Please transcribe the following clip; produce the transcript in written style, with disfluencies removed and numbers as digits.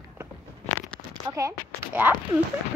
Okay. Yeah.